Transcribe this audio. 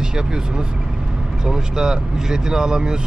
Yapıyorsunuz. Sonuçta ücretini alamıyorsunuz.